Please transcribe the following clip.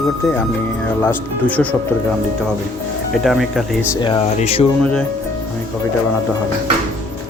করতে আমি লাস্ট 270 গ্রাম দিতে হবে। এটা আমি একটা রেশিও অনুযায়ী আমি কফিটা বানাতে হবে।